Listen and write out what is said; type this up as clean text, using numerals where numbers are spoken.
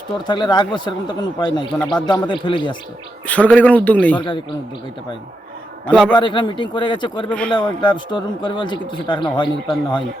Store থাকলে রাখবো, সেরকম তো কোনো উপায় নাই, কোনো বাধ্য আমাদের ফেলে দিয়ে আসতো। সরকারি কোনো উদ্যোগ নেই? সরকারি কোনো উদ্যোগ এটা পাইনি। অনেকবার এখানে মিটিং করে গেছে, করবে বলে একটা স্টোর রুম করবে বলছে, কিন্তু সেটা এখনো হয়নি, রিপেয়ার হয়নি।